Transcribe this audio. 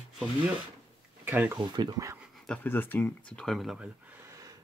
Von mir keine Kaufempfehlung mehr. Dafür ist das Ding zu teuer mittlerweile.